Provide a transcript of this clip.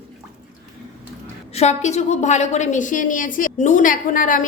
সব কিছু খুব ভালো করে মিশিয়ে নিয়েছি। নুন এখন আর আমি